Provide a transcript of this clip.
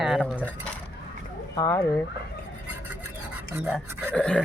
ஆரம்பிச்சிருக்கு. ஆறு. இந்த.